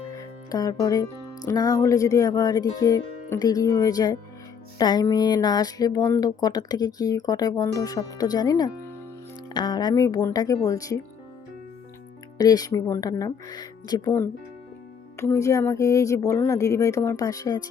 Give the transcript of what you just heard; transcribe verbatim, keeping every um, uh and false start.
তারপরে না হলে যদি আবার এদিকে দেরি হয়ে যায়, টাইমে না আসলে বন্ধ, কটার থেকে কি কটায় বন্ধ সব তো জানি না। আর আমি ওই বোনটাকে বলছি, রেশমি বোনটার নাম, যে বোন তুমি যে আমাকে এই যে বলো না দিদিভাই তোমার পাশে আছে।